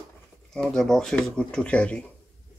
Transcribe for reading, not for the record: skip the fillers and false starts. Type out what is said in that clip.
Now the box is good to carry.